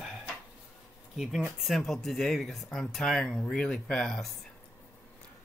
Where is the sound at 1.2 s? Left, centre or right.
Centre.